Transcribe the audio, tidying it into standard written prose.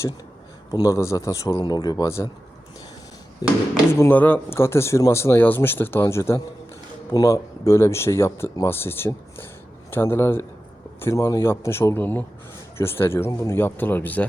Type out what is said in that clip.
Bunlar da zaten sorun oluyor bazen. Biz bunlara Gates firmasına yazmıştık daha önceden. Buna böyle bir şey yapması için. Kendileri firmanın yapmış olduğunu gösteriyorum. Bunu yaptılar bize.